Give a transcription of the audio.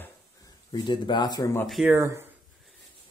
Redid the bathroom up here.